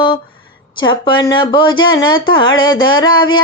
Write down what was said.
56 ભોજન થાળ ધરાવ્યા.